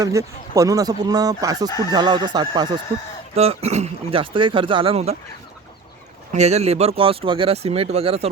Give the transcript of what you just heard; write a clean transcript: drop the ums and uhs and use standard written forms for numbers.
म्हणजे पणून असं पूर्ण 65 फूट झाला होता, 60-65 फूट. तर जास्त काही खर्च आला नव्हता. याच्या लेबर कॉस्ट वगैरे, सिमेंट वगैरे सर्व.